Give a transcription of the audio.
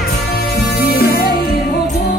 ที่ได้พบ